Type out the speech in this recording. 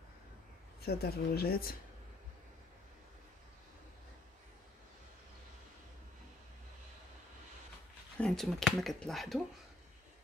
تدرجات. ها أنتم كما كتلاحظوا.